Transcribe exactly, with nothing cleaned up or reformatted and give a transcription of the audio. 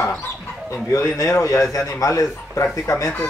Envió dinero, ya ese animal es prácticamente.